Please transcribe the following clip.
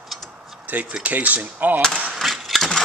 Take the casing off.